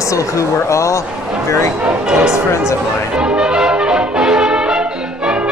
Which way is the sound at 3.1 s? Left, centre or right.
Centre.